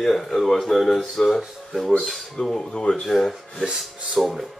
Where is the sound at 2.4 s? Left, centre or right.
Left.